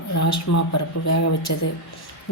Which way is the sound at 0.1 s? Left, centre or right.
Left.